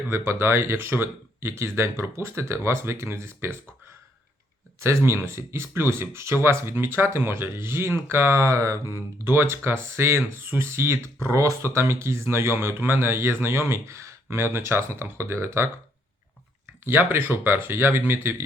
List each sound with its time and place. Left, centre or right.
0.1 s speech: right
4.8 s speech: right
9.2 s speech: right
16.8 s speech: right